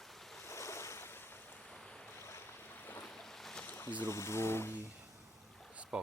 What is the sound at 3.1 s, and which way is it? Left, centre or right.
Boat, centre.